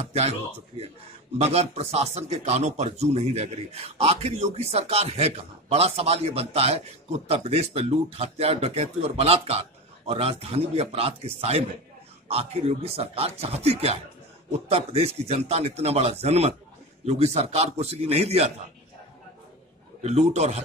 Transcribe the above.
हत्याएं हो चुकी है, मगर प्रशासन के कानों पर जू नहीं रह गई। आखिर योगी सरकार है कहां? बड़ा सवाल ये बनता है कि उत्तर प्रदेश में लूट, हत्या, डकैती और बलात्कार और राजधानी भी अपराध के साए में, आखिर योगी सरकार चाहती क्या है? उत्तर प्रदेश की जनता ने इतना बड़ा जनमत योगी सरकार को इसलिए नहीं दिया था कि लूट और।